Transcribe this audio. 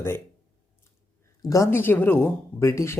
ಗಾಂಧೀಜಿಯವರು ಬ್ರಿಟಿಷ್.